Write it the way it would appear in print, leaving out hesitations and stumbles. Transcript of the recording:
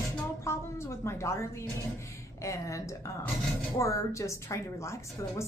Problems with my daughter leaving and or just trying to relax because I wasn't.